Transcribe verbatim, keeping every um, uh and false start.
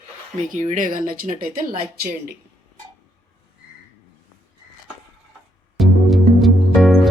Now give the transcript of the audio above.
మీకు ఈ వీడియో కానీ నచ్చినట్టయితే లైక్ చేయండి.